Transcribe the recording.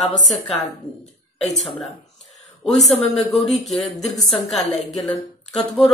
आवश्यक काज अछि हमरा। ओहि समय में गौरी के दीर्घ शंका लागि गेलनि। कतबो।